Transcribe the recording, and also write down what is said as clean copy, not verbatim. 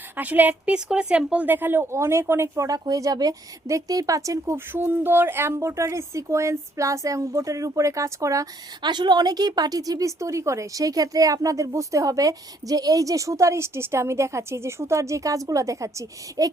আসলে এক পিস করে স্যাম্পল দেখালেও অনেক অনেক প্রোডাক্ট হয়ে যাবে। দেখতেই পাচ্ছেন খুব সুন্দর embroidery sequence plus এম্ব্রয়ডারির উপরে কাজ করা। আসলে অনেকেই party three piece তৈরি করে, সেই ক্ষেত্রে আপনাদের বুঝতে হবে যে এই যে সুতার স্টিচটা আমি দেখাচ্ছি, যে সুতার যে কাজগুলো দেখাচ্ছি, এই